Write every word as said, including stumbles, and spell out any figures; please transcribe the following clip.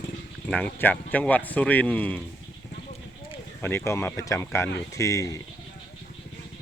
หนังจากจังหวัดสุรินทร์ วันนี้ก็มาประจำการอยู่ที่